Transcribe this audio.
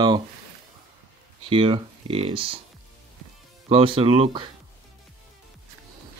So here is closer look.